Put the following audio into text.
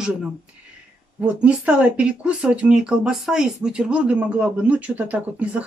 Ужином. Вот, не стала я перекусывать, у меня и колбаса есть, бутерброды могла бы, но что-то так вот не захотелось.